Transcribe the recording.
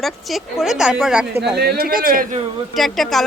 Check করে তারপর রাখতে পারবেন, ঠিক আছে? এটা একটা কালার।